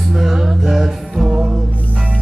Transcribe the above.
Smell that falls.